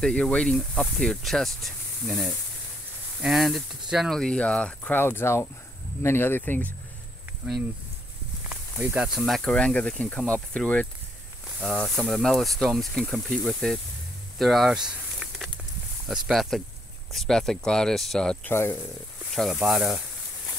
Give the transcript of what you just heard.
That you're wading up to your chest in it. And it generally crowds out many other things. I mean, we've got some Macaranga that can come up through it. Some of the melastomes can compete with it. There are a Spathoglottis trilobata.